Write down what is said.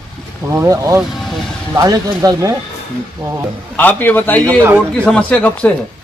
उन्होंने और नाले के अंदर में। आप ये बताइए, रोड की समस्या कब से है?